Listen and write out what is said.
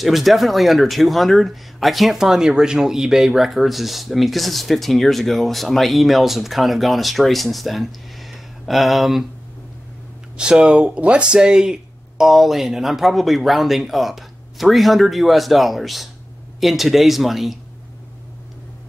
It was definitely under 200. I can't find the original eBay records. I mean, because it's 15 years ago, so my emails have kind of gone astray since then. So let's say all in, and I'm probably rounding up, 300 US dollars in today's money.